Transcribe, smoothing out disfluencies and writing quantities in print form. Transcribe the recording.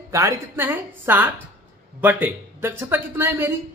कार्य कितना है 60 बटे दक्षता कितना है मेरी?